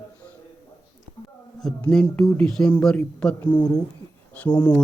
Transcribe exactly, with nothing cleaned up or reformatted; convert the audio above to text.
ಹದಿನೆಂಟು ಡಿಸೆಂಬರ್ ಇಪ್ಪತ್ತ್ಮೂರು ಸೋಮವಾರ.